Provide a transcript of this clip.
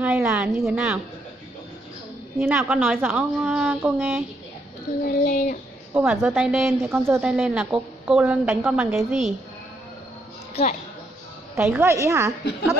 Hay là như thế nào? Như nào con nói rõ cô nghe. Lên ạ. Cô bảo giơ tay lên, thế con giơ tay lên là cô đánh con bằng cái gì? Gậy. Cái gậy hả? Nó